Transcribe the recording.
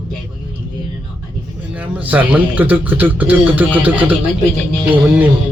ใจบ่อยู่นี่เลยเนาะอันนี้มัน น้ำมันสั่นมันกระตึกกระตึกกระตึกกระตึกกระตึกกระตึก อันนี้มันเป็น นี่มันนิ่ม